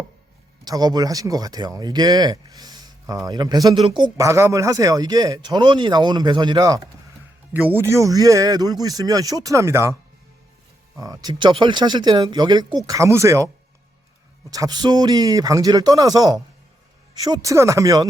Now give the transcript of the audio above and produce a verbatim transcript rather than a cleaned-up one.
작업을 하신 것 같아요. 이게 아, 이런 배선들은 꼭 마감을 하세요. 이게 전원이 나오는 배선이라 이게 오디오 위에 놀고 있으면 쇼트 납니다. 아, 직접 설치하실 때는 여기를 꼭 감으세요. 잡소리 방지를 떠나서 쇼트가 나면.